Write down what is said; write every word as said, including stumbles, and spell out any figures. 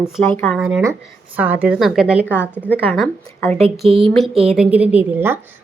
മനസ്സിലായി കാണാനാണ് സാധ്യത. നമുക്ക് എന്തായാലും കാത്തിരുന്ന് കാണാം അവരുടെ ഗെയിമിൽ ഏതെങ്കിലും രീതിയിലുള്ള.